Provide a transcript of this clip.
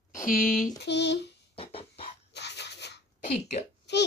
P P Pig。 Pig。